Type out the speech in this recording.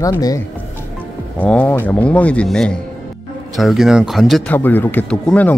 해놨네. 야, 멍멍이도 있네. 자, 여기는 관제탑을 이렇게 또 꾸며놓은.